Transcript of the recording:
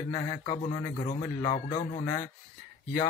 है, कब उन्होंने घरों में लॉकडाउन होना है या।